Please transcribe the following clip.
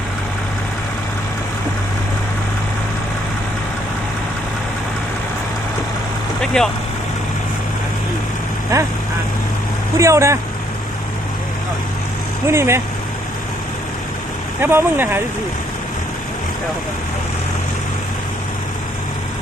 จักเที่ยว ฮะ ผู้เดียวนะ มื้อนี้ไหม แค่บอกมึงนะ 54